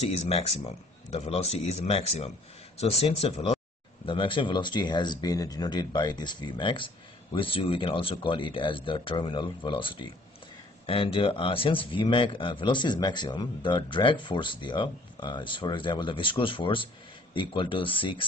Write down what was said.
Is maximum. The velocity is maximum. So since the maximum velocity has been denoted by this Vmax, which we can also call it as the terminal velocity. And since Vmax velocity is maximum, the drag force there, for example the viscous force equal to 6.